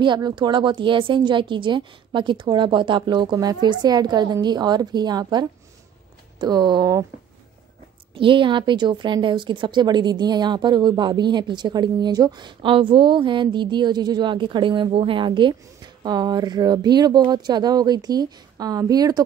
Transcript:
आप लोग थोड़ा बहुत ये ऐसे एंजॉय कीजिए, बाकी थोड़ा बहुत आप लोगों को मैं फिर से ऐड कर दूँगी और भी यहाँ पर। तो ये यहाँ पे जो फ्रेंड है उसकी सबसे बड़ी दीदी है यहाँ पर, वो भाभी हैं पीछे खड़ी हुई हैं जो, और वो हैं दीदी और जीजू जो आगे खड़े हुए हैं वो हैं आगे। और भीड़ बहुत ज़्यादा हो गई थी, भीड़ तो।